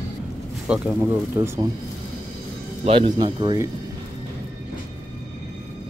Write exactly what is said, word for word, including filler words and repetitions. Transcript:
Fuck it, I'm gonna go with this one. Lighting's not great.